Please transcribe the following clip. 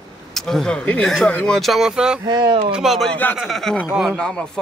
You need to try. You want to try one, fam? Hell no. Come on, bro. You got to. Oh, no, I'm gonna.